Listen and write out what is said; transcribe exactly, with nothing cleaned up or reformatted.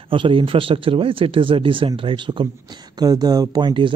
Oh, sorry, infrastructure wise, it is a decent, right? So com- the point is.